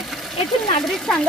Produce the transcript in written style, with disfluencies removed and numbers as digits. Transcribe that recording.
येथील नागरिक सांगत.